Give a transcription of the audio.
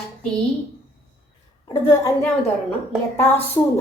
T. അടുത്ത അഞ്ചാമത്തെ ഒരെണ്ണം ലതാസു.